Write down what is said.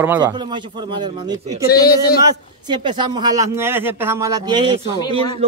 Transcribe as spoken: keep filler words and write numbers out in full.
Formal, va. Siempre lo hemos hecho formal, hermano. ¿Y qué tiene de más si empezamos a las nueve, si empezamos a las diez? Y, y lo